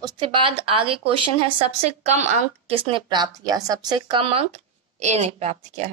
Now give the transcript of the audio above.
उसके बाद आगे क्वेश्चन है, सबसे कम अंक किसने प्राप्त किया? सबसे कम अंक ए ने प्राप्त किया है।